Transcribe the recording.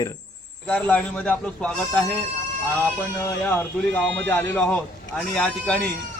नमस्कार, लाईव्हमध्ये आपलं स्वागत आहे. आपण या हरदोली गावामध्ये आलेलो आहोत आणि या ठिकाणी.